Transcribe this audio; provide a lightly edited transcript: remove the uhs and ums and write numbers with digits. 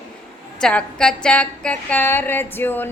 ચક ચક કરજો.